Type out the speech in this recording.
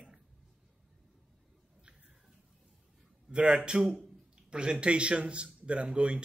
There are two presentations that I'm going